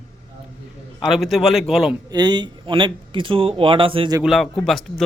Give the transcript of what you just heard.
আরবিতে বলে গলম। এই অনেক কিছু ওয়ার্ড আছে যেগুলা খুব বাস্তব।